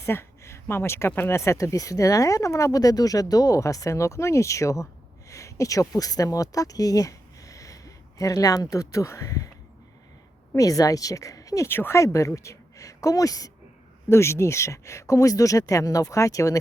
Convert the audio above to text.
Мамочка принесе тобі сюди. Наверно, вона буде дуже довга, синок. Ну нічого. Нічого, пустимо отак її гірлянду ту. Мій зайчик. Нічого, хай беруть. Комусь нужніше, комусь дуже темно в хаті, вони.